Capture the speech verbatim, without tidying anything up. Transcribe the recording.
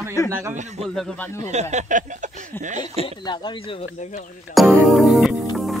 Nagamese बोल्दाको बानु होगा। Nagamese बोल्दाको।